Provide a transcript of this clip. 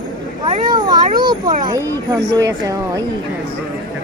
আৰু ওপৰত। এইখন গৈ আছে, অঁ, এইখন।